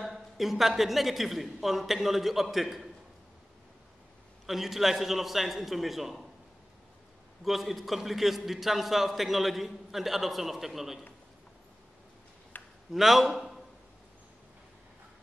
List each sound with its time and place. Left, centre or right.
0.0 s a man's voice: centre
4.5 s a man's voice: centre
7.4 s a man's voice: centre
12.5 s a sound: left
12.9 s a man's voice: centre